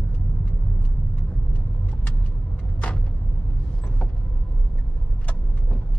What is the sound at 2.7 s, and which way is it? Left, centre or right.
Vehicle, left.